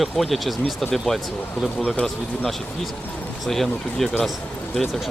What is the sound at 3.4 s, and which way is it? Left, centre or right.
Speech, centre.